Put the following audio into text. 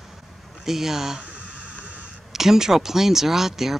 The Chemtrail planes are out there.